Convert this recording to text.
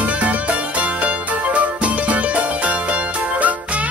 (no speech)